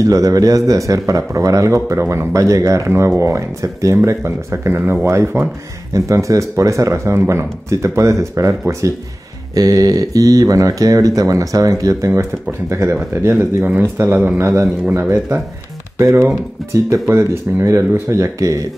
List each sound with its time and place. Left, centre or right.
0.0 s speech: right